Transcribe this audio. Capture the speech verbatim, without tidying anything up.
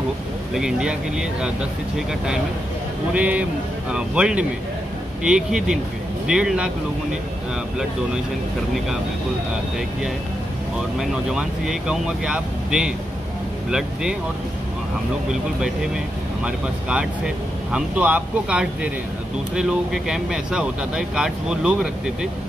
हो, लेकिन इंडिया के लिए दस से छः का टाइम है। पूरे वर्ल्ड में एक ही दिन पे डेढ़ लाख लोगों ने ब्लड डोनेशन करने का बिल्कुल तय किया है। और मैं नौजवान से यही कहूँगा कि आप दें, ब्लड दें। और हम लोग बिल्कुल बैठे हुए हैं, हमारे पास कार्ड्स है, हम तो आपको कार्ड्स दे रहे हैं। दूसरे लोगों के कैंप में ऐसा होता था कि कार्ड्स वो लोग रखते थे।